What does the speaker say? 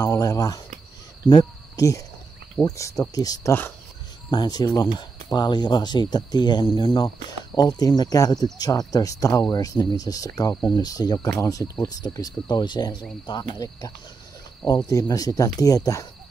Oleva mökki Woodstockista. Mä en silloin paljon siitä tiennyt. No, oltiin me käyty Charters Towers nimisessä kaupungissa, joka on sitten Woodstockista toiseen suuntaan. Eli oltiin me sitä tietä.